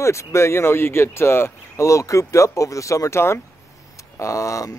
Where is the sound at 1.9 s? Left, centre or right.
Left.